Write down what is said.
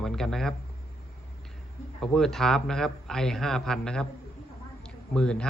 เหมือนกันนะครับ Power Tap นะครับ i 5000นะครับ